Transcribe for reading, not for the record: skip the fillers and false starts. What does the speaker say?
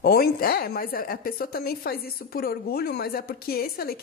Mas a pessoa também faz isso por orgulho, mas é porque esse